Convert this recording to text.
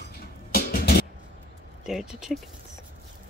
There's the chickens.